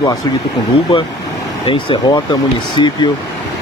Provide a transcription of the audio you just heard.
Do açude Tucunduba, em Serrota, município